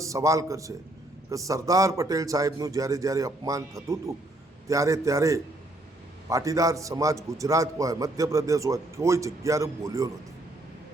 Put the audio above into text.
સવાલ કરશે કે સરદાર પટેલ સાહેબનું જ્યારે જ્યારે અપમાન થતું હતું ત્યારે ત્યારે પાટીદાર સમાજ ગુજરાત હોય, મધ્યપ્રદેશ હોય, કોઈ જગ્યાએ બોલ્યો નથી.